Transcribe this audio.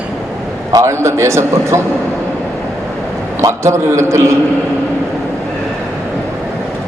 ஆழ்ந்த தேசப்பற்றும் மற்றவர்களிடத்தில்.